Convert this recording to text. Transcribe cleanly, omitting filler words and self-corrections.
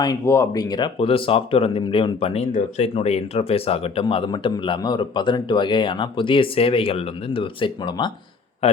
0 அப்படிங்கிற புது சாஃப்ட்வேர் வந்து இம்ப்ளிமெண்ட் பண்ணி இந்த வெப்சைட்னுடைய இன்டர்ஃபேஸ் ஆகட்டும், அது மட்டும் இல்லாமல் ஒரு 18 வகையான புதிய சேவைகள் வந்து இந்த வெப்சைட் மூலமாக.